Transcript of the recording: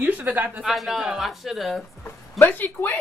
You should have got the second cup. I know, I should have. But she quit.